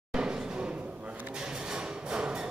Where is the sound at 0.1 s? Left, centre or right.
Centre.